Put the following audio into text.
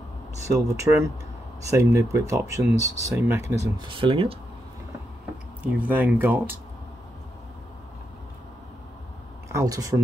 Silver trim, same nib width options, same mechanism for filling it. You've then got Altafront